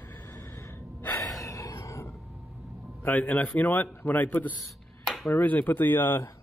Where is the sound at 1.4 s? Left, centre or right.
Left.